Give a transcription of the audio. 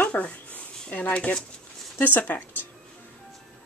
Over, and I get this effect.